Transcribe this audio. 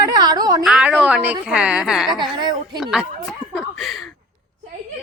আরো অনেক, আরো অনেক, হ্যাঁ। ক্যামেরায় ওঠেনি।